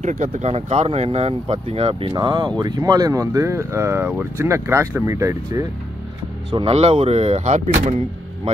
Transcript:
இருக்கிறதுக்கான காரணம் என்னன்னு பார்த்தீங்க அப்படின்னா, ஒரு ஹிமாலயன் வந்து ஒரு சின்ன கிராஷில் மீட் ஆயிடுச்சு. ஸோ நல்ல ஒரு ஹேர்பின்.